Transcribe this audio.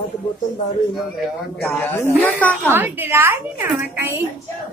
बोतल दारू दारू का और डरा भी ना मैं कहीं।